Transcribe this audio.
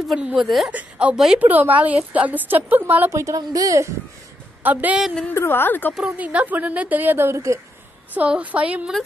பண்ணும்போது அவ பயப்படுவா. மேலே ஏற்று அந்த ஸ்டெப்புக்கு மேலே போயிட்டோன்னா வந்து அப்படியே நின்றுவா. அதுக்கப்புறம் வந்து என்ன பண்ணுன்னே தெரியாது அவருக்கு. So 5 minutes.